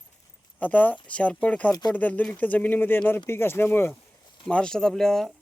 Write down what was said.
आता शारपड खारपड दलदलयुक्त जमिनीमध्ये येणारं पीक असल्यामुळं महाराष्ट्रात आपल्या.